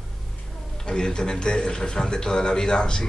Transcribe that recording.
Evidentemente, el refrán de toda la vida.